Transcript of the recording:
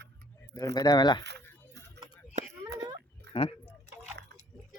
เดินไปได้ไหมล่ะ ฮะ